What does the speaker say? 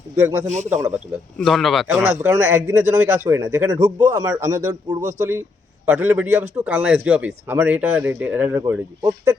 2-1 মাসের মধ্যে তখন আবার চলে আসবো। ধন্যবাদ। এখন আসবো, কারণ একদিনের জন্য আমি কাজ করি না। যেখানে ঢুকবো, আমাদের Purbasthali Patuli BDO office to Kalna SD office, আমার এটা রেডার করে দিয়েছি। প্রত্যেক।